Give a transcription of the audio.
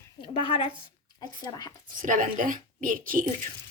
Baharat. Ekstra baharat. Sıra bende. 1, 2, 3.